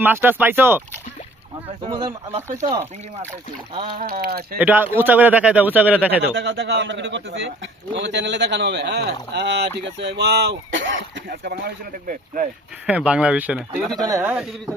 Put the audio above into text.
মাছ টাছ পাইছো? মাছ পাইছো? চিংড়ি মাছ পাইছি। এটা উঁচা করে দেখাই দাও, উঁচা করে দেখাই দাও। দেখাও দেখাও, আমরা ভিডিও করতেছি, তোমার চ্যানেলে দেখানো হবে। হ্যাঁ হ্যাঁ, ঠিক আছে। ওয়াও, আজকে বাংলা পিছনে দেখবে। বাংলা বিষয় না। টিভি পিছনে, হ্যাঁ, টিভি পিছনে।